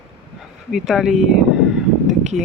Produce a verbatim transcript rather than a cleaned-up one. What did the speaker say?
В Італії такі.